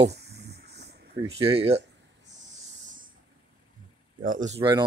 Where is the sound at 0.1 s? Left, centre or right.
Right.